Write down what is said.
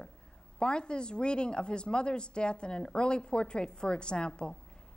Barthes' reading of his mother's death in an early portrait, for example,